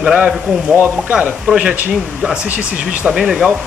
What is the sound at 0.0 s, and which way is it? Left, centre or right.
Speech, centre.